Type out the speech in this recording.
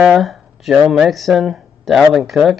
Joe Mixon, Dalvin Cook.